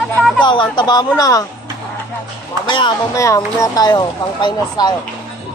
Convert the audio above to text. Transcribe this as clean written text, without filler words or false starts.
Ikaw, ang taba mo na. Mamaya, mamaya, mamaya tayo. Pang finals tayo.